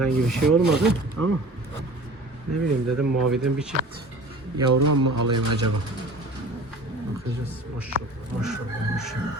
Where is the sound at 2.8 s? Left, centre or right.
Right.